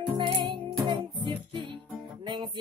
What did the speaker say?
Neng, Neng Siti, Neng.